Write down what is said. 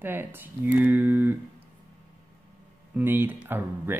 That you need a rest.